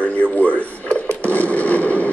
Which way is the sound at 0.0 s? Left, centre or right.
Left.